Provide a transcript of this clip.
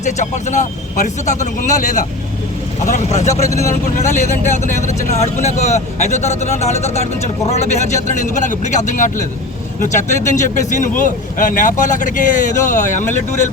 చెప్పాల్సిన పరిస్థితి అతనికి ఉందా లేదా? అతను ఒక ప్రజాప్రతినిధి అనుకుంటున్నాడా, లేదంటే అతను ఏదైనా చిన్న ఆడుకునే ఐదో తరగతిలో నాలుగో తరగతి ఆడుకుని చిన్న కుర్రాళ్ళ బిహేవ్ చేస్తున్నాడు? ఎందుకు నాకు ఇప్పటికీ అర్థం కావట్లేదు. నువ్వు చెత్త ఎద్దని చెప్పేసి నువ్వు నేపాల్ అక్కడికి ఏదో ఎమ్మెల్యే టూర్.